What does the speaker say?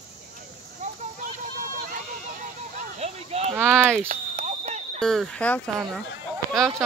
Nice. Halftime now. Halftime.